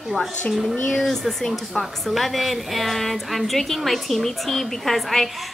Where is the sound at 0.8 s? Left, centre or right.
Centre.